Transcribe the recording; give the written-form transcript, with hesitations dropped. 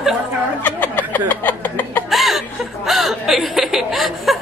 Okay.